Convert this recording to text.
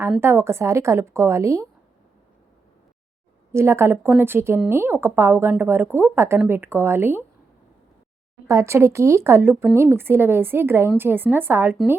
అంతా ఒకసారి కలుపుకోవాలి. ఇలా కలుపుకున్న చికెన్ని ఒక పావు గంట వరకు పక్కన పెట్టుకోవాలి. పచ్చడికి కల్లుప్పుని మిక్సీలో వేసి గ్రైండ్ చేసిన సాల్ట్ని.